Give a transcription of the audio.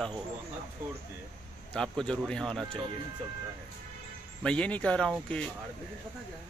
हो तो आपको ज़रूर यहाँ आना चाहिए। मैं ये नहीं कह रहा हूँ कि।